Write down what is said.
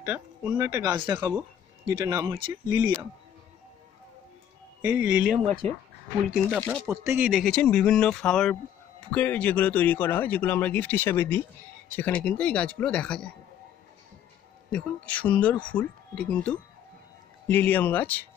অন্য একটা গাছ দেখাবো, যেটার নাম হচ্ছে লিলিয়াম। এই লিলিয়াম গাছে ফুল কিন্তু আপনারা প্রত্যেকেই দেখেছেন, বিভিন্ন ফ্লাওয়ার বুকে যেগুলো তৈরি করা হয়, যেগুলো আমরা গিফট হিসাবে দিই, সেখানে কিন্তু এই গাছগুলো দেখা যায়। দেখুন কি সুন্দর ফুল, এটি কিন্তু লিলিয়াম গাছ।